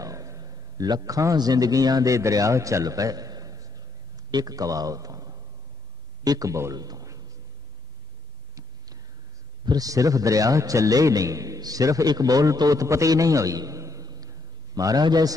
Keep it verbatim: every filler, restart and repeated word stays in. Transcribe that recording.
لکھاں زندگیاں دے دریا چل پئے اک کواؤ توں، اک بول توں۔ فیر صرف دریا چلے ہی نہیں، صرف اک بول توں اتپتی نہیں ہوئی مہاراج۔